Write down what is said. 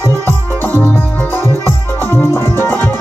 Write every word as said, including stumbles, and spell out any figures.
(no speech)